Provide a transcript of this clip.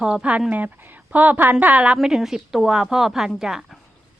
พ่อพันธุ์แม่พ่อพันธุ์ถ้ารับไม่ถึง10ตัว พ่อพันธุ์จะ